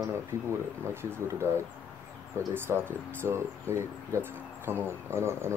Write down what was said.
People would my kids would have died, but they stopped it. So they got to come home. I don't.